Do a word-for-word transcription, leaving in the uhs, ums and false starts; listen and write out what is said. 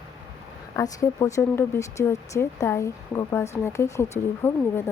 আজকে প্রচণ্ড বৃষ্টি হচ্ছে, তাই গোপাল সোনাকে খিচুড়ি ভোগ নিবেদন।